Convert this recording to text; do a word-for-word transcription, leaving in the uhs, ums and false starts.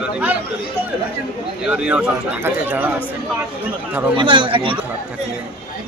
ঢাকাতে যারা আছেন তারাও মাঝে মাঝে মন খারাপ থাকলে।